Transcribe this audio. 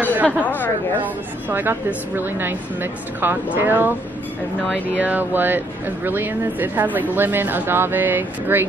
So I got this really nice mixed cocktail. I have no idea what is really in this. It has like lemon, agave, Grey